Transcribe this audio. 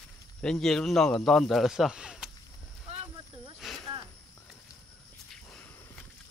Bên kia lúc nó còn to đỡ sao?